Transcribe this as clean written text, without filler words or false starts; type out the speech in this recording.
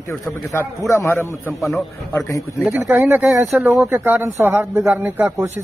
और सब्र के साथ पूरा मुहर्रम संपन्न हो और कहीं कुछ नहीं। लेकिन कहीं ना कहीं ऐसे लोगों के कारण सौहार्द बिगाड़ने का कोशिश।